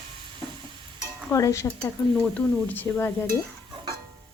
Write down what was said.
কড়াই শাকটা এখন নতুন উঠছে বাজারে।